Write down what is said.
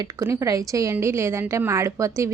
పెట్టుకుని ఫ్రై చేయండి, లేదంటే మాడిపోతే. ఇవి.